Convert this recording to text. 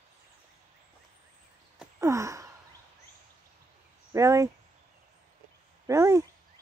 Oh. Really? Really?